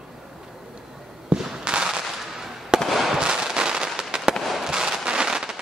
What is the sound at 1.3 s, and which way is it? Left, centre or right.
Fireworks, right.